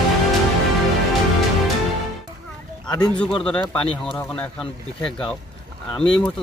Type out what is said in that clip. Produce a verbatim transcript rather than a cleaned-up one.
আদিম যুগৰ দৰে পানী সংৰক্ষণ এখন বিশেষ গাঁও। আমি এই মুহূৰ্তত।